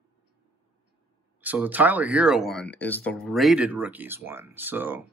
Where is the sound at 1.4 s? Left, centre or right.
Centre.